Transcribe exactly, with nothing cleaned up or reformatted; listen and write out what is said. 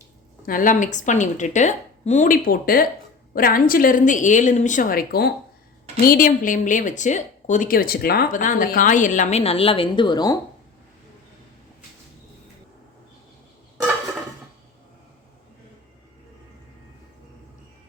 நல்லா மிக்ஸ் பண்ணி விட்டுட்டு மூடி போட்டு ஒரு அஞ்சுலேருந்து ஏழு நிமிஷம் வரைக்கும் மீடியம் ஃப்ளேம்லேயே வச்சு கொதிக்க வச்சுக்கலாம். அப்போ தான் அந்த காய் எல்லாமே நல்லா வெந்து வரும்.